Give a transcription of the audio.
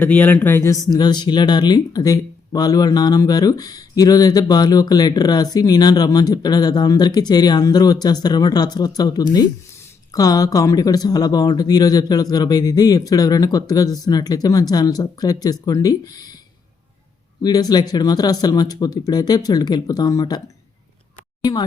తీయాలని ట్రై చేస్తుంది కదా షీలా డార్లింగ్, అదే బాలు వాళ్ళ నాన్నమ్మ గారు. ఈరోజు అయితే బాలు ఒక లెటర్ రాసి మీనాని రమ్మని చెప్తాడు. అది అందరికీ చేరి అందరూ వచ్చేస్తారు అనమాట. రచ్చ రచ్చ అవుతుంది. కామెడీ కూడా చాలా బాగుంటుంది. ఈరోజు ఎపిసోడ్ ఇది. ఈ ఎపిసోడ్ ఎవరైనా కొత్తగా చూస్తున్నట్లయితే మన ఛానల్ సబ్స్క్రైబ్ చేసుకోండి. వీడియోస్ లైక్ చేయడం మాత్రం అస్సలు మర్చిపోతుంది. ఇప్పుడైతే ఎపిసోడ్కి వెళ్ళిపోతాం అనమాట.